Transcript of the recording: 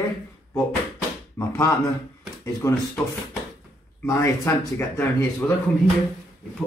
But my partner is going to stuff my attempt to get down here. So as I come here, he